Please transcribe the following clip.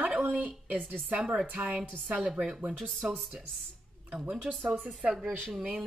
Not only is December a time to celebrate winter solstice, and winter solstice celebration mainly